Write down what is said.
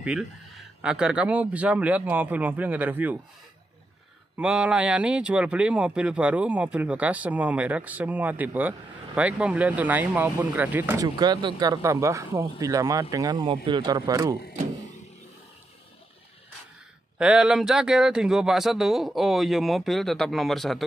Mobil agar kamu bisa melihat mobil-mobil yang kita review. Melayani jual beli mobil baru, mobil bekas, semua merek, semua tipe, baik pembelian tunai maupun kredit, juga tukar tambah mobil lama dengan mobil terbaru. Helm cakil dinggo Pak Setu, oh iya mobil tetap nomor 1.